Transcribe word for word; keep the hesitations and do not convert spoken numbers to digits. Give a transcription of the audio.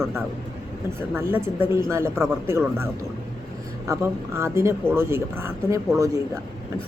ഉണ്ടാകും. മനസ്സിലായി? നല്ല ചിന്തകളിൽ നല്ല പ്രവർത്തികളുണ്ടാകത്തുള്ളൂ. അപ്പം അതിനെ ഫോളോ ചെയ്യുക, പ്രാർത്ഥനയെ ഫോളോ ചെയ്യുക. മനസ്സിലായി?